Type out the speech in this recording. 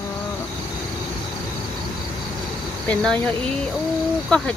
Pem no yog ib, ub, koj hais.